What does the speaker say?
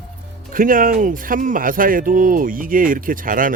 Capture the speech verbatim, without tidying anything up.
그냥 산마사에도 이게 이렇게 자라는.